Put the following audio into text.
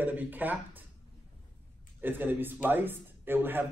Going to be capped, it's going to be spliced, it will have